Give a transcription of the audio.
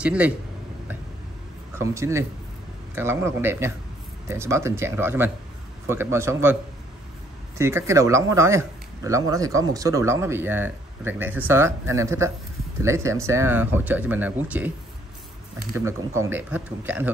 9 ly. Đây, 09 ly. Các lóng nó còn đẹp nha. Thì em sẽ báo tình trạng rõ cho mình. Phôi carbon xoắn vân. Thì các cái đầu lóng của đó nha, đầu lóng của nó thì có một số đầu lóng nó bị rẹt rẹt sơ sơ á, anh em thích á thì lấy thì em sẽ hỗ trợ cho mình là cuốn chỉ. Nói chung là cũng còn đẹp hết, cũng chả ảnh hưởng.